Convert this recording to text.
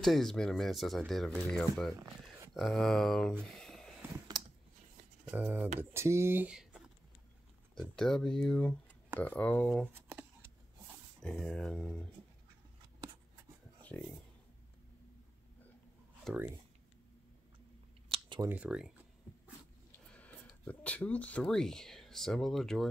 It's been a minute since I did a video, but the T, the W, the O, and G. 3. 23. The 2-3, symbol of Jordan.